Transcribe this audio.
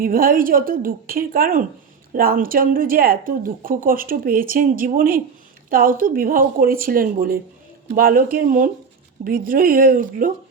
বিবাহই যত দুঃখের কারণ। রামচন্দ্র যে এত দুঃখ কষ্ট পেয়েছেন জীবনে, তাও তো বিবাহ করেছিলেন বলে। বালকের মন বিদ্রোহী হয়ে উঠল।